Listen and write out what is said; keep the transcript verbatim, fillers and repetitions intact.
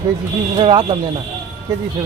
KG হিসেবে হাতলাম না, KG হিসেবে।